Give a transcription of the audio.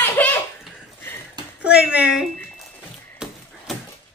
Play, Mary.